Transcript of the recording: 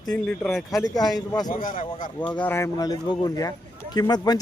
3 litre आहे. खाली काय आहे वासरू? वगार आहे म्हणाले, बघून घ्या. किंमत.